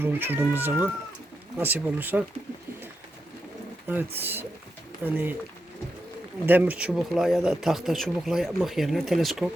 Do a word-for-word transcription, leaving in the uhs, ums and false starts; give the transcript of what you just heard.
Uçurduğumuz zaman nasip olursa. Evet. Hani demir çubukla ya da tahta çubukla yapmak yerine teleskop.